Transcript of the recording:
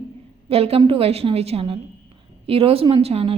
Welcome to Vaishnavi channel. ఈరోజు మన channel.